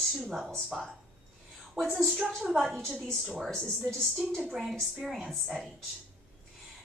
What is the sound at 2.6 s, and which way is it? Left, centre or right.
A woman's voice, centre.